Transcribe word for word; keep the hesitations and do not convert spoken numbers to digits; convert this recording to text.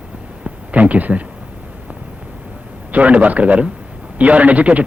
Thank you sir. చూడండి భాస్కర్ గారు, you are an educated.